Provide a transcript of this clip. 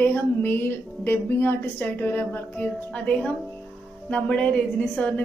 അദ്ദേഹം mail dubbing artist ആയിട്ട് വരെ വർക്ക് ചെയ്തു. അദ്ദേഹം നമ്മുടെ രജനി സാറിന്